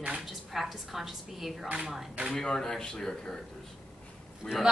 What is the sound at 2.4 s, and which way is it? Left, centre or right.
Speech, centre.